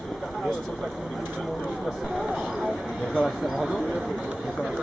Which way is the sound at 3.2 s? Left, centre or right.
Centre.